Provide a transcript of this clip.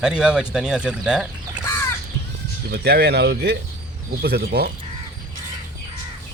கறி வேக வச்சு தனியாக சேர்த்துட்டேன். இப்போ தேவையான அளவுக்கு உப்பு சேர்த்துப்போம்.